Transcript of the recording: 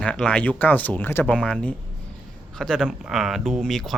นะฮะลายยุค 90 เขาจะประมาณนี้ เขาจะดูมีความ